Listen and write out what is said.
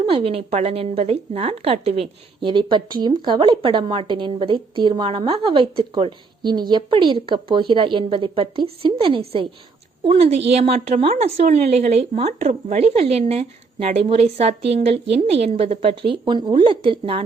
வினை பலன் என்பதை நான் காட்டுவேன். எதை பற்றியும் கவலைப்பட மாட்டேன் என்பதை தீர்மானமாக வைத்துக்கொள். இனி எப்படி இருக்கப் போகிறாய் என்பதை பற்றி சிந்தனை செய். உனது ஏமாற்றமான சூழ்நிலைகளை மாற்றும் வழிகள் என்ன, நடைமுறை சாத்தியங்கள் என்ன என்பது பற்றி உன் உள்ளத்தில் நான்.